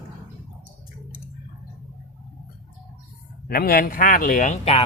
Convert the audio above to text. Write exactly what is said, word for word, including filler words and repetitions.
น้ำเงินคาดเหลืองกับ